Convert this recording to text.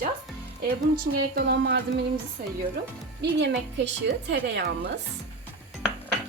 Bunun için gerekli olan malzemelerimizi sayıyorum. 1 yemek kaşığı tereyağımız.